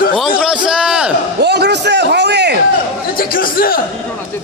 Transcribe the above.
원 크로스! 원 크로스 과오에! 크로스!